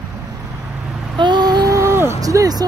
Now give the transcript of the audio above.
Oh, today is so